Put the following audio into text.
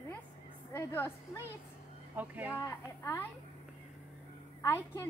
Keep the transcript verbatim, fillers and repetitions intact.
This uh, do a splits. Okay. Yeah, and I I can.